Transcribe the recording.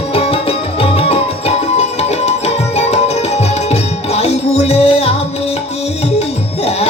তাই বলে আমি কি?